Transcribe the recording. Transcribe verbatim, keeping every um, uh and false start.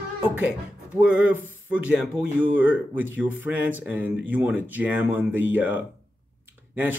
Okay, for, for example, you're with your friends and you want to jam on the uh, natural.